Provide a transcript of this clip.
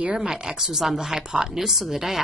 Here, my x was on the hypotenuse, so the diagonal.